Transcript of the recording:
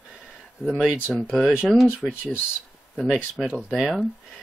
the Medes and Persians, which is the next metal down.